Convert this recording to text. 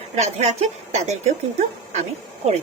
রাধে আছে তাদেরকেও কিন্তু আমি করে।